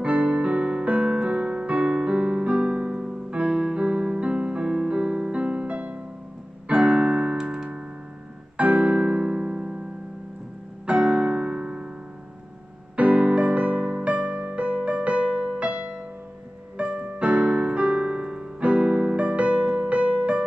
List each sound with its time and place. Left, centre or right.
0.0 s music: right
1.1 s keyboard: right
8.5 s piano: right
10.9 s piano: right
12.9 s music: right
15.3 s music: centre
15.6 s music: right
17.0 s keyboard: right
19.2 s music: right
19.6 s music: right
19.9 s music: right